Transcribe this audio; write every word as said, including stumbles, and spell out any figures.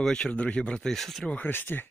Вечір, дорогі брати і сестри во Христі.